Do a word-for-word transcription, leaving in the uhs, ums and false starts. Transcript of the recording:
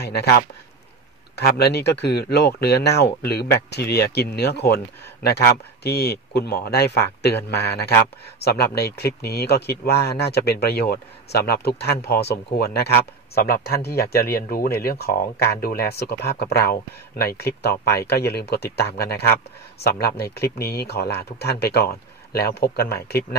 นะครับ ครับและนี่ก็คือโรคเนื้อเน่าหรือแบคทีเรียกินเนื้อคนนะครับที่คุณหมอได้ฝากเตือนมานะครับสำหรับในคลิปนี้ก็คิดว่าน่าจะเป็นประโยชน์สำหรับทุกท่านพอสมควรนะครับสำหรับท่านที่อยากจะเรียนรู้ในเรื่องของการดูแลสุขภาพกับเราในคลิปต่อไปก็อย่าลืมกดติดตามกันนะครับสำหรับในคลิปนี้ขอลาทุกท่านไปก่อนแล้วพบกันใหม่คลิปหน้า